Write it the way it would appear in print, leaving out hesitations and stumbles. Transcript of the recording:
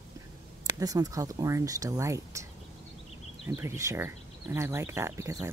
This one's called Orange Delight, I'm pretty sure. And I like that because I